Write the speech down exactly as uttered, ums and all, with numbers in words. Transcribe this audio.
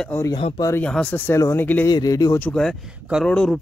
और यहाँ पर यहाँ से सेल होने के लिए ये रेडी हो चुका है। करोड़ों रुपए।